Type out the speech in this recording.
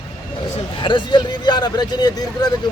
அரசியல் ரீதியான பிரச்சனையை தீர்க்கிறதுக்கு.